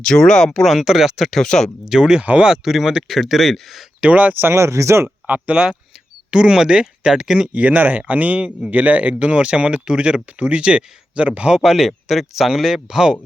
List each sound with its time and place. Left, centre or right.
0.0 s speech: centre
0.6 s speech: centre
1.5 s speech: centre
1.8 s speech: centre
2.4 s speech: centre
4.1 s speech: right
4.4 s speech: right
5.0 s speech: right
6.3 s speech: centre
7.5 s speech: right
11.6 s speech: centre